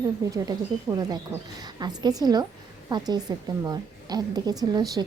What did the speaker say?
ভিডিওটা যদি পুরো দেখো। আজকে ছিল 5ই সেপ্টেম্বর, একদিকে ছিল শেখ।